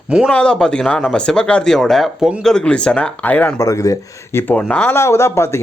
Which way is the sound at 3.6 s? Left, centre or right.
Left.